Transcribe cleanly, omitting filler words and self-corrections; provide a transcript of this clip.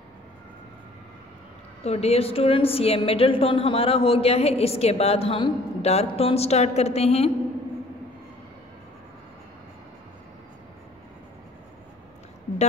तो dear students, ये middle tone हमारा हो गया है। इसके बाद हम dark tone start करते हैं।